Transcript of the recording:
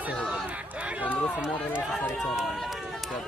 हो गई। 1500 मार रहा 4.5 में।